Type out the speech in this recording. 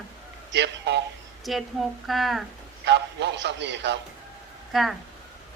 76 76ค่ะ ครับวงซับนี่ครับ ค่ะ